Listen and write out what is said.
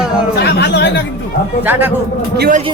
চা ভালো হয় না কিন্তু। চা ঠাকুর কি বলছিস?